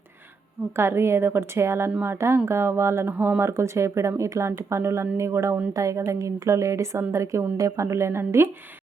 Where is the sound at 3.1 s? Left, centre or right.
Right.